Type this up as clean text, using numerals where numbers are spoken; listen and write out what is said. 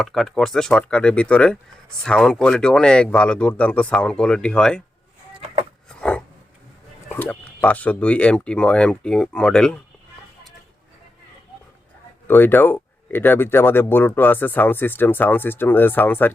Shortcut করছে, শর্টকাটের ভিতরে sound quality অনেক ভালো, দুর্দান্ত সাউন্ড কোয়ালিটি হয়। 502 MT model. তো এটার ভিতরে আমাদের ব্লুটুথ আছে, sound system, sound.